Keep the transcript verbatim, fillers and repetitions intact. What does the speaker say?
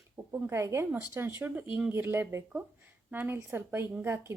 ಉಪ್ಪಿನಕಾಯಿಗೆ must and should ಹಿಂಗಿರಲೇಬೇಕು. ನಾನಿಲ್ಲಿ ಸ್ವಲ್ಪ ಹಿಂಗೆ ಹಾಕಿದ್ದೀನಿ.